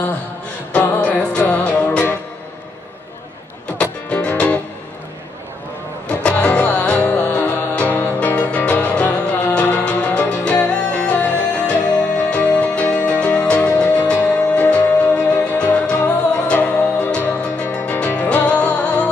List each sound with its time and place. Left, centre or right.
0.7 s music: left
3.7 s music: centre
6.2 s music: centre